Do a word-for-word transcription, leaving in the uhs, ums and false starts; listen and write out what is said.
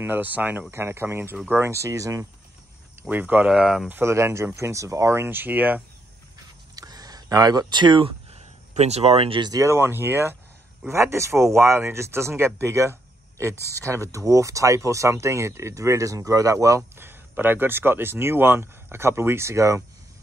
Another sign that we're kind of coming into a growing season. We've got um, Philodendron Prince of Orange here. Now I've got two Prince of Oranges. The other one here, we've had this for a while and it just doesn't get bigger. It's kind of a dwarf type or something. It, it really doesn't grow that well. But I've just got this new one a couple of weeks ago.